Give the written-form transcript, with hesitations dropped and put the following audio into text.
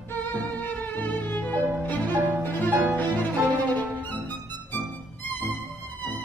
(no speech)